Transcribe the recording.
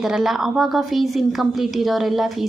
ಇದ್ದಾರಲ್ಲ, ಆವಾಗ fees incomplete ಇರೋರೆಲ್ಲ ಫೀಸ್.